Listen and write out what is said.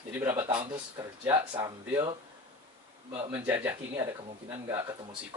Jadi berapa tahun terus kerja sambil menjajaki ini ada kemungkinan nggak ketemu.